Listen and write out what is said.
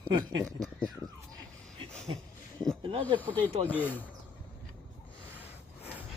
Another potato again.